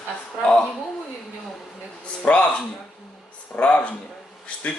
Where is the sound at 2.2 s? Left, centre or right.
Left.